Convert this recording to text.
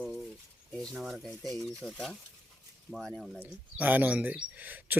వేసిన వరకు అయితే ఇది సుత బాగానే ఉన్నది. బాగానే ఉంది.